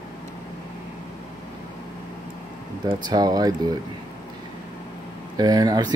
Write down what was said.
That's how I do it. And I've seen